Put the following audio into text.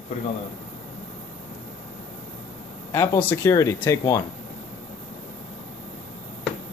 Put it on the Apple Security, take one.